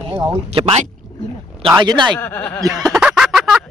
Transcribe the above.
Chụp máy. Rồi dính đây.